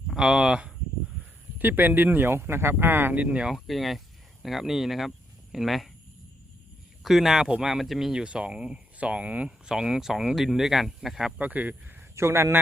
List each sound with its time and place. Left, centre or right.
0.2 s speech: centre
1.5 s speech: right
3.7 s speech: centre
7.0 s speech: centre
11.3 s speech: right
12.1 s a man's voice: right